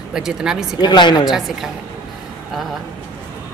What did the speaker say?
पर जितना भी सिखाया, अच्छा सिखाया।